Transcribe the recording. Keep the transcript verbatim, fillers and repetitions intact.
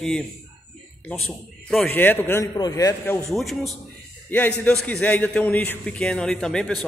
Nosso projeto, grande projeto, que é os últimos. E aí, se Deus quiser, ainda tem um nicho pequeno ali também, pessoal.